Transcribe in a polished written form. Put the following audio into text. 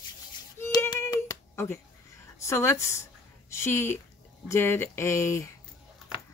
Yay! Okay, so she did a